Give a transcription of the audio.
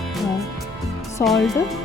Salt.